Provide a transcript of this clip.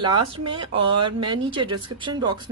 Last में, और मैं नीचे डिस्क्रिप्शन बॉक्स।